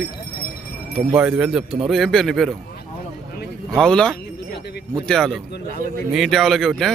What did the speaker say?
95,000 చెప్తున్నారు. ఏం పేరు నీ పేరు? ఆవులా ముత్యాలు. మీ ఇంటి ఆవులకే వచ్చినాయి.